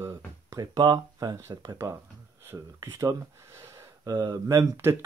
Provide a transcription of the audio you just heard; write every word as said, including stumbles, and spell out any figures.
prépa, enfin cette prépa, ce custom. Euh, même peut-être.